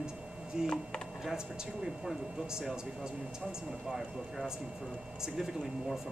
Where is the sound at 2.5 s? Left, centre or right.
Centre.